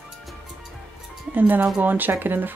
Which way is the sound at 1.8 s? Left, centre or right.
Right.